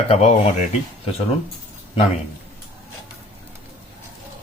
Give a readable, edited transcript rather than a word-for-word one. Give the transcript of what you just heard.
কাবাব আমার রেডি। তো চলুন নামিয়ে নিই।